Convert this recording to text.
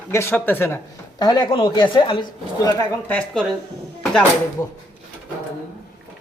Gas সরতেছে না, তাহলে এখন ওকে আছে। আমি চুলাটা এখন টেস্ট করে জ্বালাই দেখবো।